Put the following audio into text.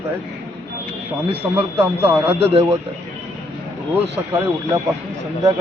आहेत. स्वामी समर्थ आमचं आराध्य दैवत आहे. रोज सकाळी उठल्यापासून संध्याकाळी.